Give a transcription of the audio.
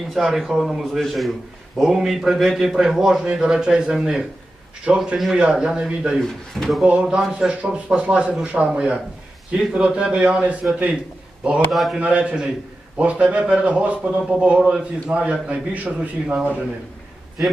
Кінця гріховному звичаю, бо ум мій прибитий, пригвождений до речей земних. Що вчиню я, я не відаю, до кого вдамся, щоб спаслася душа моя. Тільки до тебе, Іоанне святий, благодаттю наречений, бо ж тебе перед Господом по Богородиці знав, як найбільше з усіх народжених. Ти